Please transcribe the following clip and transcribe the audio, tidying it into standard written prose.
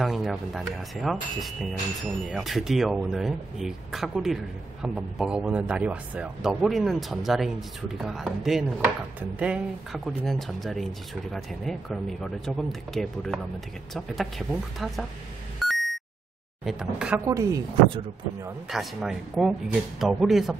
성인 여러분들 안녕하세요. 지식대장 임승훈이에요. 드디어 오늘 이 카구리를 한번 먹어보는 날이 왔어요. 너구리는 전자레인지 조리가 안 되는 것 같은데 카구리는 전자레인지 조리가 되네. 그러면 이거를 조금 늦게 물을 넣으면 되겠죠? 일단 개봉부터 하자. 일단 카구리 구조를 보면 다시마 있고, 이게 너구리에서